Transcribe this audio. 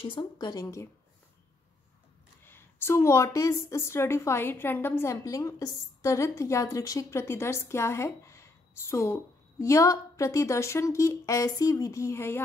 हम करेंगे। So what is stratified random sampling? स्तरित यादृच्छिक प्रतिदर्श क्या है? यह प्रतिदर्शन की ऐसी विधि है या